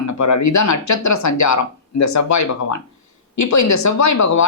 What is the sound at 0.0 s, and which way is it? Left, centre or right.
Speech, left.